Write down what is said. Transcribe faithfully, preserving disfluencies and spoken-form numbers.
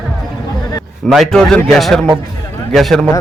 Nitrogen গ্যাসের মধ্যে গ্যাসের মধ্যে।